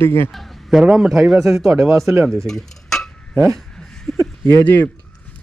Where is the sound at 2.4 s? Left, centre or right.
Centre.